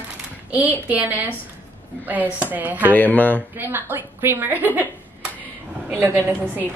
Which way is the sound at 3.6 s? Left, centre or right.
Right.